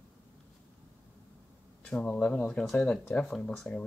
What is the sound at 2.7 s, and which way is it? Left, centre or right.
Speech, centre.